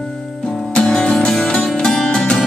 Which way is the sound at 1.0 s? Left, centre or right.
Left.